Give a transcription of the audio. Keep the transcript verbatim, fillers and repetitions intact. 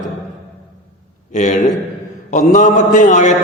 ഏഴ്, ഒന്നാമത്തെ ആയത്ത്.